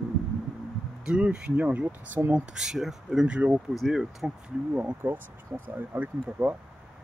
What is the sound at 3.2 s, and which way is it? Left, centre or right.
Speech, right.